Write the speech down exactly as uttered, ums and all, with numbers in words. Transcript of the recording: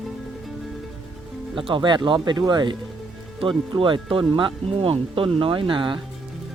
แล้วก็แวดล้อมไปด้วย ต้นกล้วยต้นมะม่วง ต้นน้อยหนา